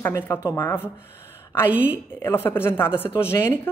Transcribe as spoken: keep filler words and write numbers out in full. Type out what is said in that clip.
Que ela tomava. Aí ela foi apresentada a cetogênica.